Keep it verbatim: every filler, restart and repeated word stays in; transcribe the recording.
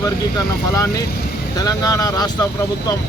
వర్గీకరణ ఫలాన్ని తెలంగాణ రాష్ట్ర ప్రభుత్వం.